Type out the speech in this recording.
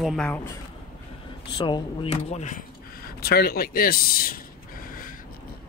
Mount. So when you want to turn it like this,